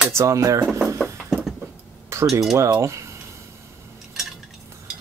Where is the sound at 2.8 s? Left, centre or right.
Right.